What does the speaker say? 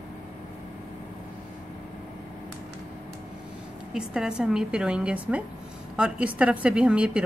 इस तरह से हम ये पिरोएंगे इसमें, और इस तरफ से भी हम ये पिरो।